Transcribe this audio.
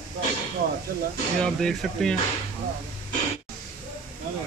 ये आप देख सकते हैं।